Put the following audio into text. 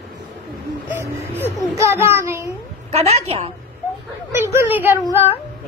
कदा नहीं। कदा क्या? बिल्कुल नहीं करूंगा।